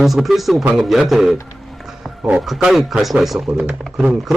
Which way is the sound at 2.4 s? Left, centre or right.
Centre.